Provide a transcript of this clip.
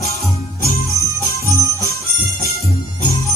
(no speech)